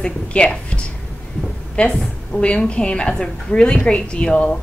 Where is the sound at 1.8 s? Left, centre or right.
Left.